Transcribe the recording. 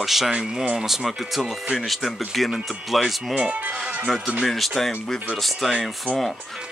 Like Shane Warne, I smoke it till I finish, then beginning to blaze more. No diminish, staying with it, I stay in form.